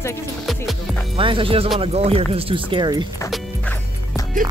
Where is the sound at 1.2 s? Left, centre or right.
Centre.